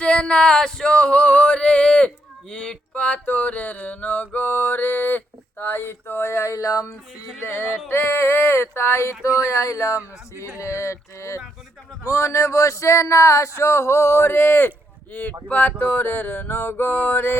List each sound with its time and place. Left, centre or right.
0.0 s male singing: centre; by 6.8 s left
7.4 s a sound: left
10.6 s speech: left
15.1 s mantra: left